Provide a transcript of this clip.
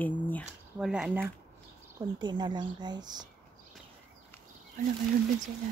Niya. Wala na. Kunti na lang, guys. Wala, mayroon din sila.